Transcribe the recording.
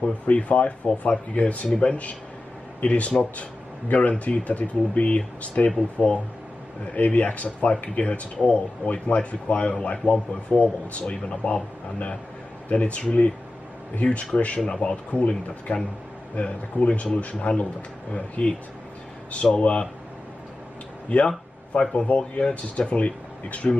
1.35 for 5 GHz Cinebench, it is not guaranteed that it will be stable for AVX at 5 GHz at all, or it might require like 1.4 volts or even above, and then it's really a huge question about cooling, that can the cooling solution handle that heat. So yeah, 5.4 GHz is definitely extremely